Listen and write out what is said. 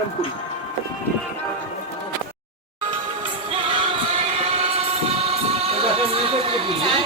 করি।